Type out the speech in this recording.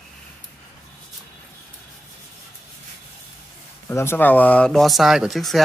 Bây giờ em sẽ vào đo size của chiếc xe.